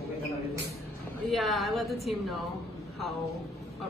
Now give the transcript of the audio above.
Yeah, I let the team know how.